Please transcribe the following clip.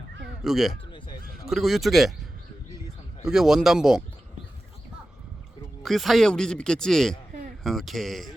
요게. 그리고 이쪽에 요게 원단봉. 그 사이에 우리 집 있겠지? 오케이.